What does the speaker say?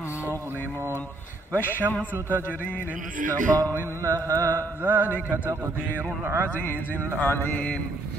مظلمون. والشمس تجري لمستقر لها، ذلك تقدير العزيز العليم.